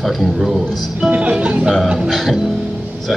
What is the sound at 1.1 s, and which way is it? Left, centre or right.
Music, right.